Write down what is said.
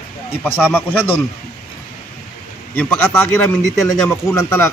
Ipasama ko siya doon. Yung pag-atake namin, hindi talaga niya makunan talaga.